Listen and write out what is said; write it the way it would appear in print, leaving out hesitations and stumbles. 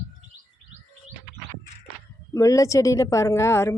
முல்லை செடியில் பாருங்கள்.